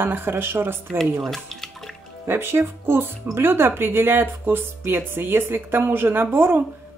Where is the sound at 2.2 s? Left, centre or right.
Right.